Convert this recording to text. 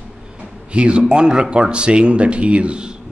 He is on record saying that he is